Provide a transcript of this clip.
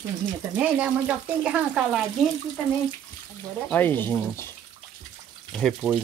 Cozinha também, né? A mandioca tem que arrancar lá dentro também. Agora aí, gente. O repolho.